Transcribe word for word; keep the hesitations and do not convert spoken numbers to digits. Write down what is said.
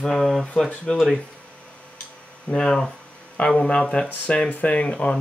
Uh, flexibility. Now, I will mount that same thing on